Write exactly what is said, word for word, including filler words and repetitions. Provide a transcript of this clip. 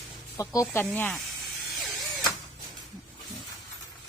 ประกบกันยาก